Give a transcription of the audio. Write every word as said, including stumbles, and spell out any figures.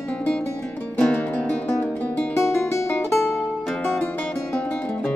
(no speech)